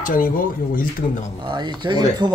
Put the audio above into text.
장이고 요거 1등급 나옵니다. 아, 이 저기.